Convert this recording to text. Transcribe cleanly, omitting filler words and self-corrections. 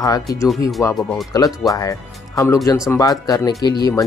कि जो भी हुआ वह बहुत गलत हुआ है। हम लोग जनसंवाद करने के लिए मंच।